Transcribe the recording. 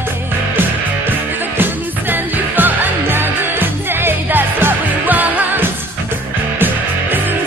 If I couldn't stand you for another day, that's what we want. Isn't